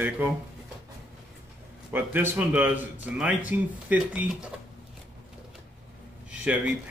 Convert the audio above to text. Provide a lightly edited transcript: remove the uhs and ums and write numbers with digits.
Vehicle. What this one does, it's a 1950 Chevy.